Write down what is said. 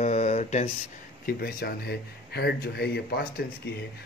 Tense की पहचान है, हैड जो है ये पास्ट टेंस की है।